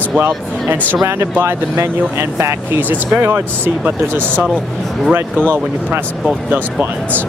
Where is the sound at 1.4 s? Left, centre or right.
Right.